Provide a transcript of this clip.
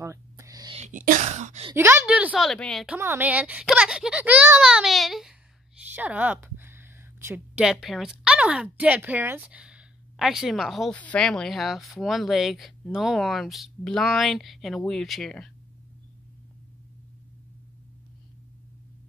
You gotta do the solid, man. Come on, man. Come on. Come on, man. Shut up. With your dead parents. I don't have dead parents. Actually, my whole family have one leg, no arms, blind, and a wheelchair.